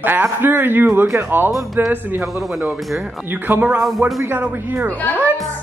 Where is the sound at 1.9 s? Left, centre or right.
Right.